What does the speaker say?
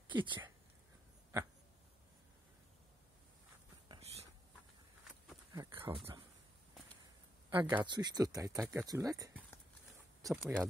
Kicie. A. Tak chodzą. A Gacuś tutaj, tak Gaculek? Co pojada?